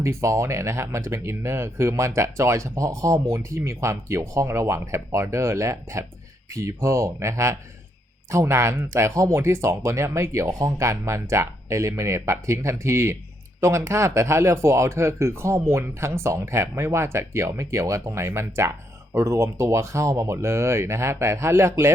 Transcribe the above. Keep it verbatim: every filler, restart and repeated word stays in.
Default เนี่ยนะฮะมันจะเป็น inner คือมันจะจอยเฉพาะข้อมูลที่มีความเกี่ยวข้องระหว่างแท็บ order และแท็บ people นะฮะ เท่านั้นแต่ข้อมูลที่ สอง ตัวนี้ไม่เกี่ยวข้องกันมันจะ eliminate ตัดทิ้งทันที ตรงกันข้ามแต่ถ้าเลือก full outer คือข้อมูลทั้ง สอง แท็บไม่ว่าจะเกี่ยวไม่เกี่ยวกันตรงไหนมันจะรวมตัวเข้ามาหมดเลยนะฮะแต่ถ้าเลือก left.